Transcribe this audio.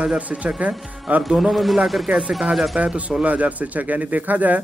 शिक्षक हैं और दोनों में मिलाकर के ऐसे कहा जाता है तो 16,000 शिक्षक, यानी देखा जाए।